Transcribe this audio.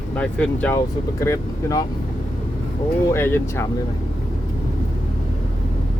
ได้ขึ้นเจ้าซูเปอร์เกรดพี่น้อง โอ้แอร์เย็นฉ่ำเลยนะ